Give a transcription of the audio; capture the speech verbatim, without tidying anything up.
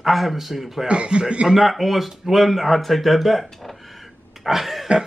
I haven't seen it play out on stage. I'm not on. Well, I take that back. I